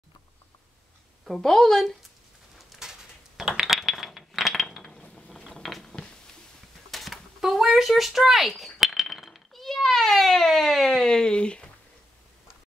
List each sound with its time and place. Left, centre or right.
1.2 s a woman's voice: centre
2.8 s mechanisms: centre
4.8 s gears: centre
5.6 s a sound: centre